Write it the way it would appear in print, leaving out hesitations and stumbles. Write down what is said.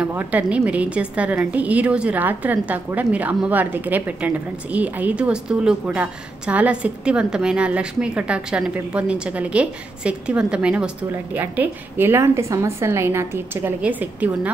వాటర్ని మీరు ఏం చేస్తారు అంటే ఈ రోజు రాత్రంతా కూడా మీరు అమ్మవారి దగ్గరే పెట్టండి ఫ్రెండ్స్. ఈ 5 వస్తువులు కూడా చాలా శక్తివంతమైన లక్ష్మీ కటాక్షాన్ని పెంపొందించగలిగే శక్తివంతమైన వస్తువులండి. అంటే ఎలాంటి సమస్యలైనా తీర్చగలిగే శక్తి ఉన్న